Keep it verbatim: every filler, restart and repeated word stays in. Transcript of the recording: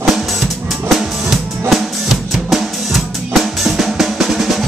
(no speech)